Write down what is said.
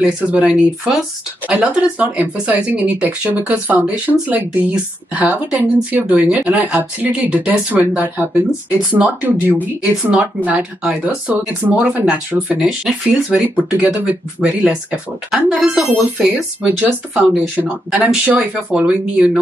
Places where I need first. I love that it's not emphasizing any texture because foundations like these have a tendency of doing it, and I absolutely detest when that happens. It's not too dewy, it's not matte either, so it's more of a natural finish. It feels very put together with very less effort. And that is the whole face with just the foundation on. And I'm sure if you're following me, you know